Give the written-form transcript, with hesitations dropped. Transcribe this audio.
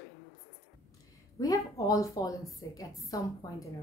Immune system. We have all fallen sick at some point in our